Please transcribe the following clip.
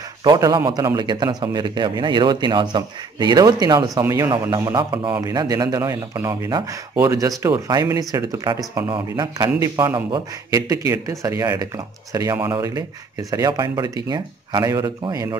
டோட்டலாக மொத்தம் நம்மளுக்கு எத்தனை சம் இருக்குது அப்படின்னா 24 சம். இந்த 24 சம்மையும் நம்ம என்ன பண்ணோம் அப்படின்னா தினம் தினம் என்ன பண்ணோம் அப்படின்னா ஒரு ஜஸ்ட் ஒரு 5 மினிட்ஸ் எடுத்து ப்ராக்டிஸ் பண்ணோம் அப்படின்னா கண்டிப்பாக நம்ம 8க்கு 8 சரியாக எடுக்கலாம். சரியா மாணவர்களே, இது சரியாக பயன்படுத்திக்கங்க. அனைவருக்கும் என்னோட.